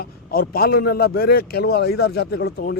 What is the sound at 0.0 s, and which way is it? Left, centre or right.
A man's voice, left.